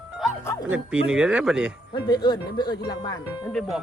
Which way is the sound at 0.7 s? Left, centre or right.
Centre.